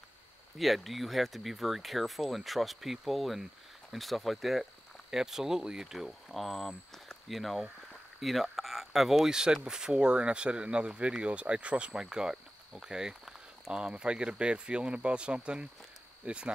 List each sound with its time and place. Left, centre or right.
0.6 s speech: centre; by 16.5 s right